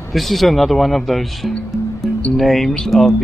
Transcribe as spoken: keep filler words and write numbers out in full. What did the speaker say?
This is another one of those names of